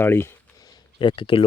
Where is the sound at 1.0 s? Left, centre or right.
Left.